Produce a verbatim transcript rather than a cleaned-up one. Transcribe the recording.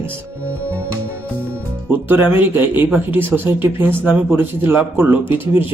উত্তর আমেরিকায় এই পাখিটি সোসাইটি ফিঞ্চ নামে পরিচিতি লাভ করলেও পৃথিবীর।